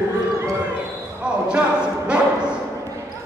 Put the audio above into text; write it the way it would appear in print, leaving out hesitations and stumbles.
Oh, Johnson, Marcus.